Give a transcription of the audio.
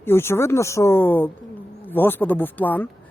І очевидно, що в Господа був план.